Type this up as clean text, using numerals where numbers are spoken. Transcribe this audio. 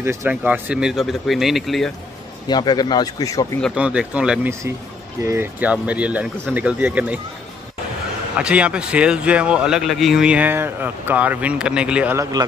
तो इस तरह कार से मेरी तो अभी तक कोई नहीं निकली है। यहाँ पे अगर मैं आज कोई शॉपिंग करता हूँ तो देखता हूँ, let me सी कि क्या मेरी लैंड क्रूज़र निकलती है कि नहीं। अच्छा, यहाँ पे सेल्स जो है वो अलग लगी हुई हैं, कार विन करने के लिए अलग।